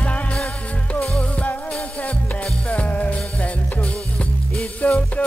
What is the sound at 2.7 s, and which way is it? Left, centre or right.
Music, left.